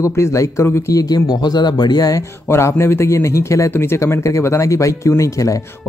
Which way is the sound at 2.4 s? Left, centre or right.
Left.